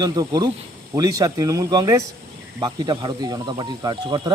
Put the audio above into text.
করুক পুলিশ আর তৃণমূল কংগ্রেস, বাকিটা ভারতীয় জনতা পার্টির কার্যকর্তারা।